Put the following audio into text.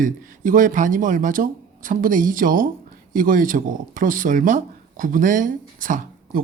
이거의 반이면 얼마죠? 3분의 2죠. 이거의 제곱 플러스 얼마? 9분의 4.